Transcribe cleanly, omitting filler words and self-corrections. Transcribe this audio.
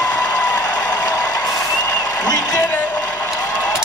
We did it!